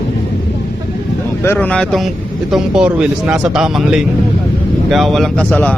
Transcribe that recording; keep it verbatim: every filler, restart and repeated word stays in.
Oh, pero na itong itong four wheels nasa tamang lane. Kaya walang kasalanan.